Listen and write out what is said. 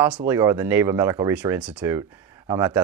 Possibly, or the Naval Medical Research Institute. I'm at that.